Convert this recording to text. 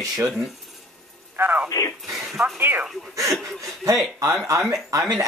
Shouldn't. Oh. Fuck you. Hey, I'm an